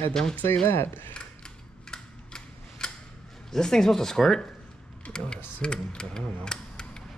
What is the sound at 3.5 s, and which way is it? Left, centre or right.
Speech, centre.